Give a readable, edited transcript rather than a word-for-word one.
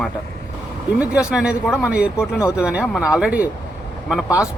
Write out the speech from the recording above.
Immigration అనేది కూడా మన ఎయిర్పోర్ట్లోనే అవుతుందని మన ఆల్రెడీ మన.